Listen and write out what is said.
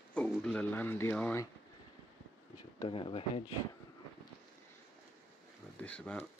Old Lalandii, which I dug out of a hedge. I had this about